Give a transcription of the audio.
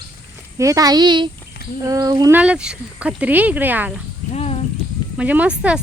हे ताई, उन्हाळ्यात खत्री इकडे यायला म्हणजे मस्त.